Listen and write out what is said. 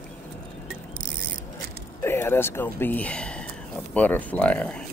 Yeah, that's gonna be a butterflyer.